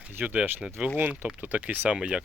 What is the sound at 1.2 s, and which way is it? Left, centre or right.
Speech, right.